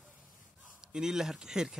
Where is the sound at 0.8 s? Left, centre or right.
Centre.